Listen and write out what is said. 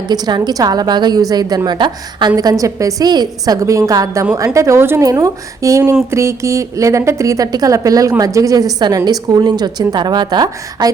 తగ్గించడానికి చాలా బాగా యూజ్ అయ్యిద్ది అనమాట. అందుకని చెప్పేసి సగ్గుబియ్యం కాద్దాము అంటే రోజు నేను ఈవినింగ్ 3కి లేదంటే 3:30కి అలా పిల్లలకి మజ్జిగ చేసిస్తానండి స్కూల్ నుంచి వచ్చిన తర్వాత. అయితే.